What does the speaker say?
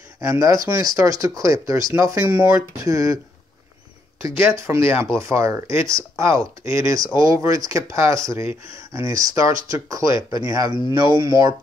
And that's when it starts to clip. There's nothing more to get from the amplifier. It's out. It is over its capacity, and it starts to clip, and you have no more.